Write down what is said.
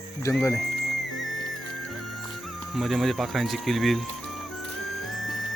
जंगल आहे, मध्ये मध्ये पाखरांची किलबिल.